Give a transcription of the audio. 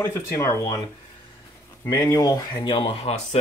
2015 R1 manual and Yamaha.